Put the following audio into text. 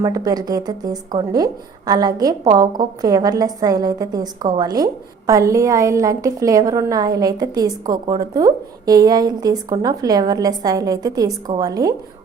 పెరుగు అయితే తీసుకోండి. అలాగే పావు cup flavourless oil అయితే తీసుకోవాలి. పల్లి ఆయిల్ లాంటి ఫ్లేవర్ ఉన్న ఆయిల్ అయితే తీసుకోకూడదు. ఏ ఆయిల్ తీసుకున్నా ఫ్లేవర్లెస్ ఆయిల్ అయితే తీసుకోవాలి.